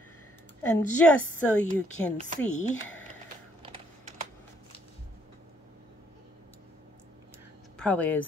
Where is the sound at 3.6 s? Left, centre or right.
Centre.